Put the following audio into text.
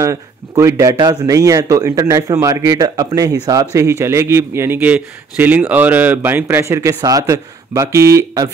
कोई डाटाज नहीं है, तो इंटरनेशनल मार्केट अपने हिसाब से ही चलेगी, यानी कि सेलिंग और बाइंग प्रेशर के साथ। बाकी।